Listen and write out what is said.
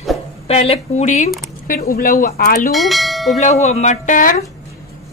पहले पूरी, फिर उबला हुआ आलू, उबला हुआ मटर।